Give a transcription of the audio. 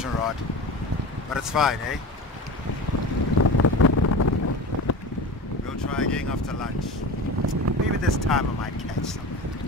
Rod, but it's fine, eh? We'll try again after lunch. Maybe this time I might catch something.